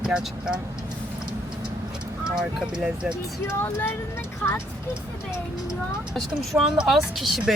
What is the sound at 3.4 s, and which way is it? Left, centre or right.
Speech, left.